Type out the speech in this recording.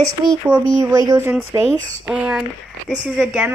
This week will be Legos in Space, and this is a demo.